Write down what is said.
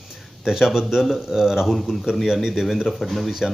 त्याच्याबद्दल राहुल कुलकर्णी यांनी देवेंद्र फडणवीस यांना.